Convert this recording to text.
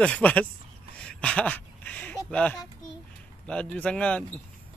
Lepas. Lah, laju sangat.